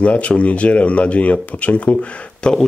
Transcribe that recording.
Wyznaczył niedzielę na dzień odpoczynku, to